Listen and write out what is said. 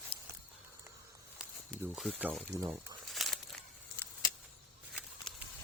อยู่คือเก่าพี่น้อง